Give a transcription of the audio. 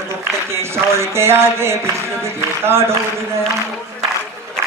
गुप्त के शौर्य के आगे विश्व विजेता डोल गया।